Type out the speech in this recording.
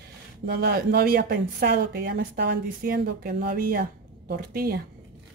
No había pensado que ya me estaban diciendo que no había tortilla.